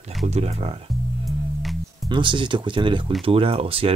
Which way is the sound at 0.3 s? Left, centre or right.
Right.